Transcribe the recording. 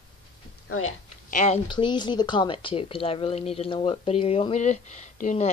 Oh yeah, and please leave a comment too, because I really need to know what video you want me to do next.